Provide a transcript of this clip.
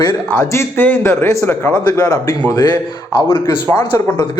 பேர் அஜித்தே இந்த ரேஸில் கலந்துக்கிறார் அப்படிங்கும்போது அவருக்கு ஸ்பான்சர் பண்ணுறதுக்கு